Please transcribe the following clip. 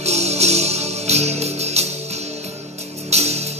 (no speech)